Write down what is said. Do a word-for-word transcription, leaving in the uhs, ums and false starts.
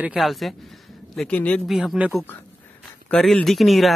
मेरे ख्याल से, लेकिन एक भी अपने को करील दिख नहीं रहा।